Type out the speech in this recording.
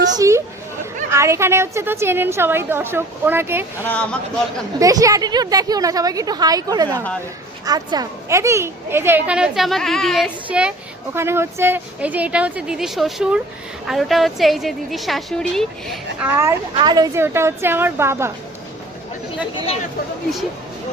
পিসি। আর এখানে হচ্ছে তো চেনেন সবাই দর্শক ওনাকে। বেশি অ্যাটিটিউড দেখিও না, সবাইকে একটু হাই করে দাও। আচ্ছা এদি, এই যে এখানে হচ্ছে আমার দিদি এসছে, ওখানে হচ্ছে এই যে এটা হচ্ছে দিদির শ্বশুর, আর ওটা হচ্ছে এই যে দিদির শাশুড়ি, আর আর ওই যে ওটা হচ্ছে আমার বাবা। পিসি।